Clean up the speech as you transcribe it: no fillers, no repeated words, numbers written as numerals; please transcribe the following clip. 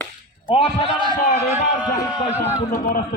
অসাধারণ শট। এবার জাহিদ ভাই সম্পূর্ণ পরাস্ত।